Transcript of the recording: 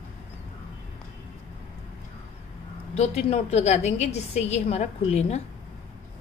2-3 note लगा देंगे जिससे ये हमारा खुले ना।